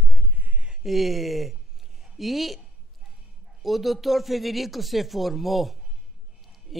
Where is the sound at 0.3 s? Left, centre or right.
Right.